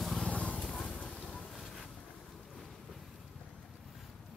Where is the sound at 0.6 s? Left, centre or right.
Centre.